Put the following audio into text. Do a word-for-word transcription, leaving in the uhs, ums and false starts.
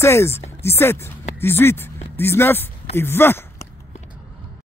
seize, dix-sept, dix-huit, dix-neuf et vingt.